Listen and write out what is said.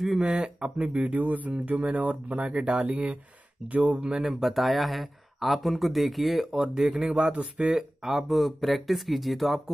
भी मैं अपनी वीडियोस जो मैंने और बना के डाली हैं, जो मैंने बताया है, आप उनको देखिए और देखने के बाद उस पर आप प्रैक्टिस कीजिए तो आपको।